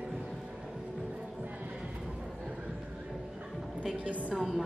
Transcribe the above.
Thank you so much.